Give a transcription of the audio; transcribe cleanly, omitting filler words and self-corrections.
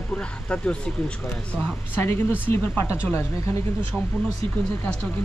পুরো হাতাতেও সিকোয়েন্স করা আছে। তো সাইডে কিন্তু স্লিপের পাটটা চলে আসবে। এখানে কিন্তু সম্পূর্ণ সিকোয়েন্সের কাজটাও কিন্তু।